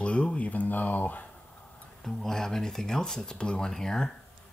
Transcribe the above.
Blue, even though I don't really have anything else that's blue in here.